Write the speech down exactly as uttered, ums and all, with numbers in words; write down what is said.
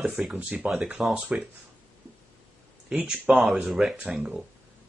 The frequency by the class width. Each bar is a rectangle.